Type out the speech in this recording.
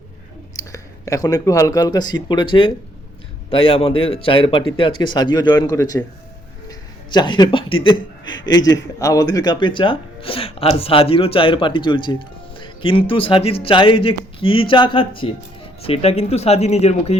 এখন একটু হালকা হালকা শীত পড়েছে, তাই আমাদের চায়ের পার্টিতে আজকে সাজিও জয়েন করেছে। চায়ের পার্টিতে এই যে আমাদের কাপে চা আর সাজিরও চায়ের পার্টি চলছে। কিন্তু সাজির চায়ে যে কী চা খাচ্ছে সেটা কিন্তু সাজি নিজের মুখেই।